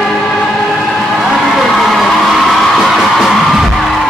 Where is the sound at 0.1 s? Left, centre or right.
Centre.